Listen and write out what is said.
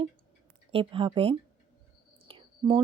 এভাবে। মূল।